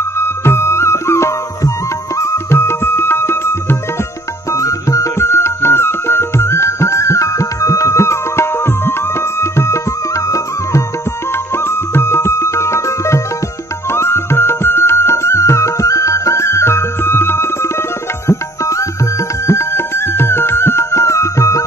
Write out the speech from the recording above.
(no speech)